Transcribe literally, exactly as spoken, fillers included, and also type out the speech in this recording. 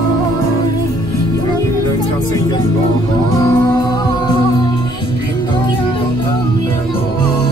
讓月亮作證一個海，見到見到。